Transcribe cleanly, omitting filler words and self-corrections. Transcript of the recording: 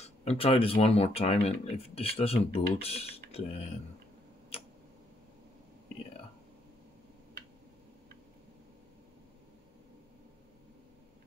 I'll try this one more time, and if this doesn't boot, then yeah.